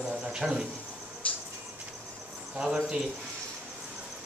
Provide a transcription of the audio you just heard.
లక్షణం ఇది. కాబట్టి.